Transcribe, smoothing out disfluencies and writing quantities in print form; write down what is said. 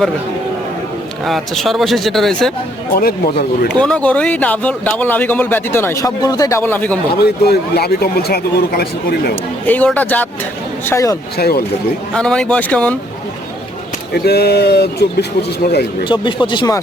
পারবেন। আচ্ছা, সর্বশেষ যেটা রয়েছে, অনেক মজার গরু এটা। কোনো গরুই ডাবল নাভি কম্বল ব্যতীত নয়, সব গরুতেই ডাবল নাভি কম্বল। আমি তো লাভি কম্বল ছাড়া তো গরু কালেকশন করি না। এই গরুটা জাত সাইহল। সাইওয়াল জাতি। আনুমানিক বয়স কেমন? এটা 24-25 মাস আসবে। 24-25 মাস।